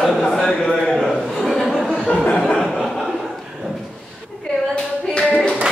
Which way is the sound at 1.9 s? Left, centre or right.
Left.